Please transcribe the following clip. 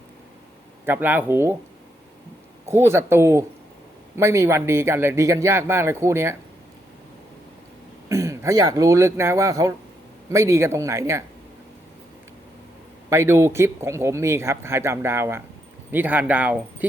กับราหู คู่ศัตรู ไม่มีวันดีกันเลยดีกันยากมากเลยคู่นี้ ถ้าอยากรู้ลึกนะว่าเขา ไม่ดีกันตรงไหนเนี่ย ไปดูคลิปของผมมีครับทายตามดาวอะนิทานดาวที่